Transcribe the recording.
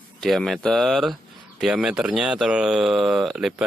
Diameternya atau lebar.